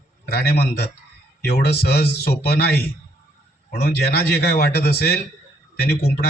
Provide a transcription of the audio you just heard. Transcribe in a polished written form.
राणे म्हणतात, एवढं सहज सोपं नाही. म्हणून ज्यांना जे काय वाटत असेल त्यांनी कुंपणा.